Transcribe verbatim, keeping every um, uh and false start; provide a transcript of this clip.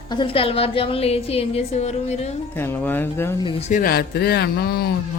అసలు తెల్లవారుజామున లేచి ఏం చేసేవారు మీరు? తెల్లవారుజామున లేచి రాత్రి అన్నం.